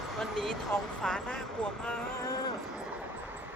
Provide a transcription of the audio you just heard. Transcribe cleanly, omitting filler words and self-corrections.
วันนี้ท้องฟ้าน่ากลัวมาก